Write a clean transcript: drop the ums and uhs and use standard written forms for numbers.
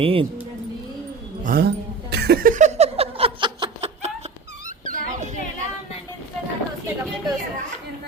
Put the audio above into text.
ఆ?